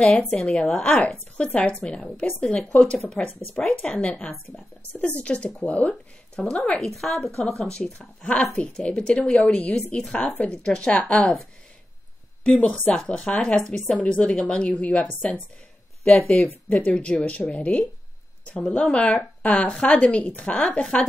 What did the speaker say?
And li ela haaretz. B'chutz haaretz mina. We're basically going to quote different parts of this Braita and then ask about them. So this is just a quote. Talmud Lomar itcha b'kol makom sheitcha. Ha'afikte. But didn't we already use itcha for the drasha of b'muchzak lecha? It has to be someone who's living among you who you have a sense that they're Jewish already. Talmud Lomar chadami itcha v'chadami.